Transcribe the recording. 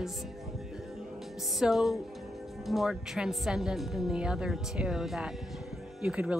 Is so more transcendent than the other two that you could really